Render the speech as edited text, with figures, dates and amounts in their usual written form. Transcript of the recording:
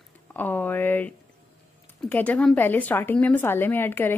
और केचप हम पहले स्टार्टिंग में मसाले में ऐड करें।